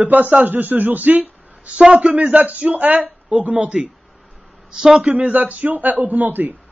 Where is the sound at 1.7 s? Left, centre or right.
Right.